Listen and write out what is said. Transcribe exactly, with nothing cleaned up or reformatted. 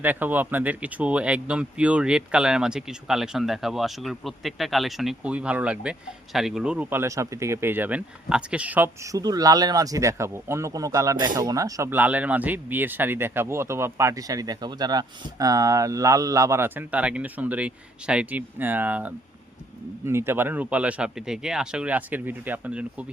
দেখাবো আপনাদের কিছু একদম পিওর রেড কালারের মাঝে কিছু কালেকশন দেখাবো। আশা করি প্রত্যেকটা কালেকশনই খুবই ভালো লাগবে। শাড়িগুলো রূপালয় শপটি থেকে পেয়ে যাবেন। আজকে সব শুধু লালের মাঝেই দেখাবো, অন্য কোনো কালার দেখাবো না। সব লালের মাঝেই বিয়ের শাড়ি দেখাবো অথবা পার্টি শাড়ি দেখাবো। যারা লাল লাভার আছেন তারা কিন্তু সুন্দর এই শাড়িটি নিতে পারেন রূপালয় শপটি থেকে। আশা করি আজকের ভিডিওটি আপনাদের জন্য খুবই।